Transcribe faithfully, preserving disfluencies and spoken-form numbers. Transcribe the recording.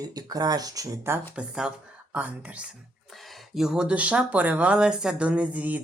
І кращою, так писав Андерсен. Його душа поривалася до незвіданого.